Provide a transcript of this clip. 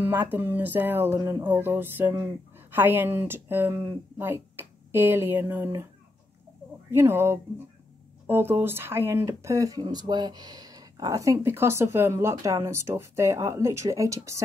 Mademoiselle and all those high-end like Alien and, you know, all those high-end perfumes where I think because of lockdown and stuff, they are literally 80%